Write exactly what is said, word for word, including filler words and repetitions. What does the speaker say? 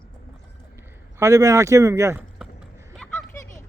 Hadi ben hakemim, gel. Ne akrebi?